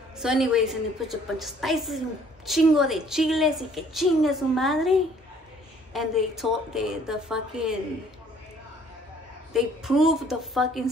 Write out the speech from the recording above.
So anyways, and they put a bunch of spices, un chingo de chiles y que chingue su madre. And they proved the fucking